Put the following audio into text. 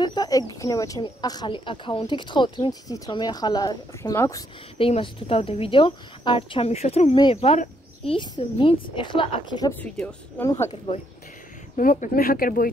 და ეგ იქნება ჩემი ახალი აკაუნთი. გთხოვთ, ვინც იცით რომ მე ახალ არხი მაქვს და იმაზე თუ დავდე ვიდეო, არ ჩამიშვეთ რომ მე ვარ ის, ვინც ეხლა აქ იღებს ვიდეოს. ანუ ჰაკერბოი. ნუ მოკლედ მე ჰაკერბოი.